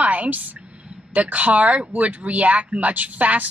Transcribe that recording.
Times, the car would react much faster.